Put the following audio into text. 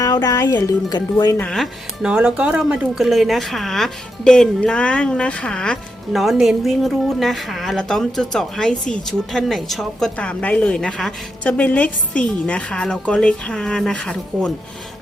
9 ได้อย่าลืมกันด้วยนะเนาะแล้วก็เรามาดูกันเลยนะคะ เด่นล่างนะคะเนาะเน้นวิ่งรูดนะคะแล้วต้อมจะเจาะให้ 4 ชุดท่านไหนชอบก็ตามได้เลยนะคะ จะเป็นเลข 4 นะคะแล้วก็เลข 5 นะคะทุกคน